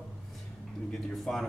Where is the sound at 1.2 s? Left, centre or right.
Centre.